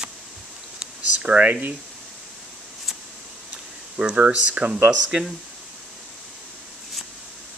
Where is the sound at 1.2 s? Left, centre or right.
Right.